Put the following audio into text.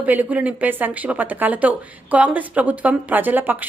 వెలుగులు నింపే సంక్షేమ పథకాలతో కాంగ్రెస్ ప్రభుత్వం ప్రజల పక్ష.